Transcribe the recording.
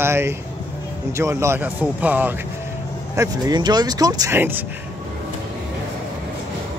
Enjoy life at Thorpe Park. Hopefully you enjoy this content.